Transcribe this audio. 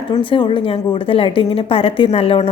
കാർട്ടൂൺസേ ഉള്ളൂ ഞാൻ കൂടുതലായിട്ട് ഇങ്ങനെ പരത്തി നല്ലോണം.